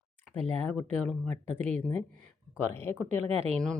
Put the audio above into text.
അപ്പോൾ എല്ലാ കുട്ടികളും വട്ടത്തിലിരുന്ന് കുറേ കുട്ടികൾ കരയുന്നുണ്ട്.